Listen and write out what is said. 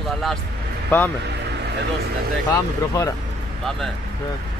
Πάμε. Εδώ στην ΕΤΕΚ. Πάμε, προχώρα. Πάμε. Ναι.